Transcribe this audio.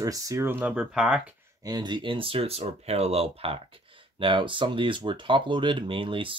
Or serial number pack and the inserts or parallel pack. Now, some of these were top-loaded, mainly.